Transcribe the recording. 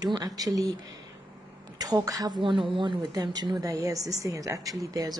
Don't actually talk, have one-on-one with them to know that yes, this thing is actually theirs.